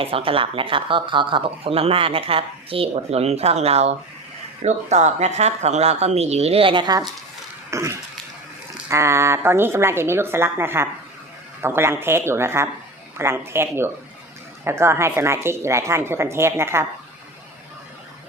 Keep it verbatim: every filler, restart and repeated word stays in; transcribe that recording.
สองตลับนะครับก็ขอขอบพระคุณมากๆนะครับ ที่อุดหนุนช่องเรา ลูกตอกนะครับของเราก็มีอยู่เรื่อยนะครับ อ่า ตอนนี้กำลังจะมีลูกสลักนะครับ ผมกำลัง test อยู่นะครับกำลัง test อยู่ แล้วก็ให้สมาชิกหลายท่านช่วยกัน test นะครับ